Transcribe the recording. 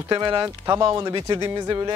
Muhtemelen tamamını bitirdiğimizde böyle